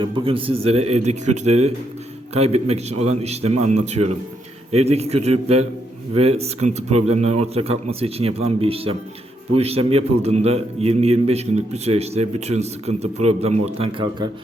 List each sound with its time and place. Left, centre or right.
0.0 s a man's voice: right